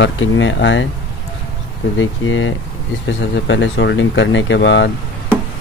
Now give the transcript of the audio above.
Working में आए तो देखिए इस पर सबसे पहले सोल्डरिंग करने के बाद।